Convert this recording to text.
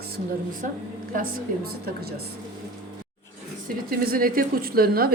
Kısımlarımıza lastiklerimizi takacağız. Sivitimizin etek uçlarına.